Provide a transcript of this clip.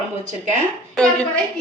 குழம்பு வச்சிருக்கேன்.